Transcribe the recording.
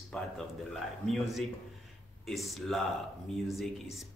Part of the life. Music is love. Music is